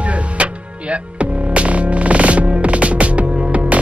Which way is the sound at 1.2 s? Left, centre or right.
Right.